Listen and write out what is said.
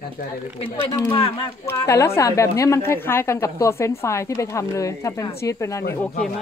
เป็นกล้วยน้ำว้ามากกว่า แต่ลักษณะแบบนี้มันคล้ายๆกันกับตัวเฟรนช์ฟรายที่ไปทำเลย ถ้าเป็นชีสเป็นอะไรนี่โอเคมาก